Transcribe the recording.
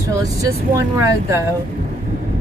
It's just one road though.